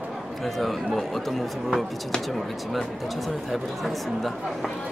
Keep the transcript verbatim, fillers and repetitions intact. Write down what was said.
그래서 뭐 어떤 모습으로 비춰질지 모르겠지만 일단 최선을 다해보도록 하겠습니다.